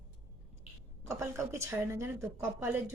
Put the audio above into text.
কপাল কাউকে ছাড়ে না, জানো তো, কপালের।